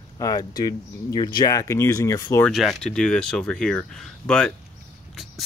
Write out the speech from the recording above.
Do your jack and using your floor jack to do this over here. But